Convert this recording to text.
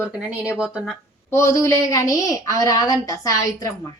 ఊరికనే నేనే పోతున్నా. పోదులే గాని అవి రాదంట సావిత్రమ్మ.